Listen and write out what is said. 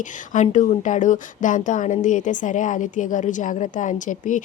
అంటూ ఉంటాడు. దాంతో ఆనంది అయితే సరే ఆదిత్య గారు జాగ్రత్త అని చెప్పి.